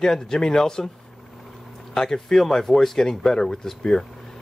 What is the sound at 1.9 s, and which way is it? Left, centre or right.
Speech, centre.